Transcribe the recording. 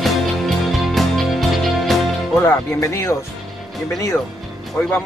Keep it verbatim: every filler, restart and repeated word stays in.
Hola, bienvenidos, bienvenido. Hoy vamos.